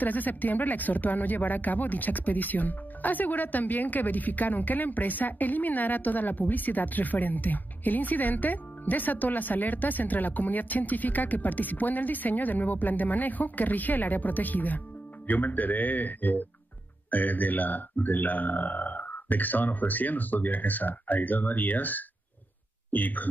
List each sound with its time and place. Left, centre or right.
0.0 s speech: left